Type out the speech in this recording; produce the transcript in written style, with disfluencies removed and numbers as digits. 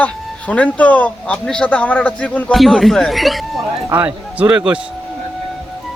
শোনেন তো, আপনার সাথে আমার একটা চিকন কথা আছে। আয়, জোরে কইস।